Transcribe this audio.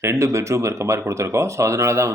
2 bedroom இருக்க மாதிரி கொடுத்துருக்கோம். ஸோ அதனால தான்.